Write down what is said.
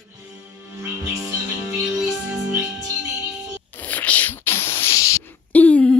Proudly serving families since 1984. In.